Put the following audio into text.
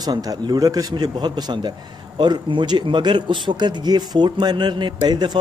पसंद था, लूडाक्रिस मुझे बहुत पसंद है। और मुझे मगर उस वक्त ये फोर्ट माइनर ने पहली दफ़ा।